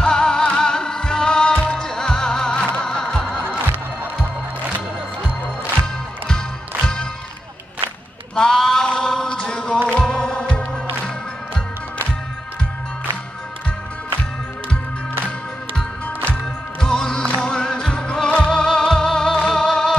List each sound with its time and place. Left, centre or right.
0.0 s music: centre
6.2 s music: centre
8.4 s chant: centre
9.8 s music: centre
16.8 s music: centre